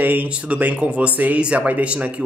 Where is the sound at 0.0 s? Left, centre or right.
Right.